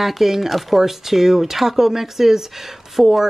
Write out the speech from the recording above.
Snacking, of course, to taco mixes for